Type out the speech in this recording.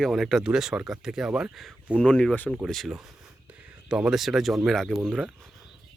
অনেকটা দূরে সরকার থেকে আবার পুনর্নির্বাসন করেছিল। তো আমাদের সেটা জন্মের আগে বন্ধুরা।